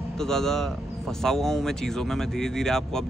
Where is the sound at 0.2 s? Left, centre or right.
Centre.